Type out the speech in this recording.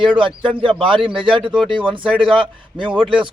7 అత్యంత భారీ మెజార్టీతోటి వన్ సైడ్గా మేము ఓట్లు.